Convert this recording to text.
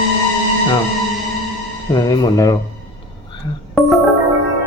อ้าว ทำไมไม่หมุนแล้วลูก?